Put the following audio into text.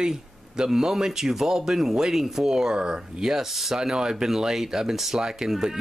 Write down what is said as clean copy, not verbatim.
The moment you've all been waiting for. Yes, I know I've been late. I've been slacking, but